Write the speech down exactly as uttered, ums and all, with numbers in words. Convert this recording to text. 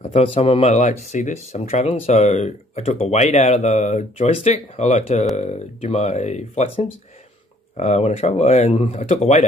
I thought someone might like to see this. I'm traveling, so I took the weight out of the joystick. I like to do my flight sims uh, when I travel, and I took the weight